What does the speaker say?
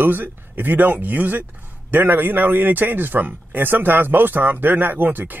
Lose it. If you don't use it, you're not going to get any changes from them. And sometimes, most times, they're not going to care.